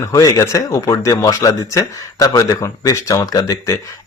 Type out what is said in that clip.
হয়ে গেছে, উপর দিয়ে মশলা দিচ্ছে। তারপরে দেখুন বেশ চমৎকার দেখতে।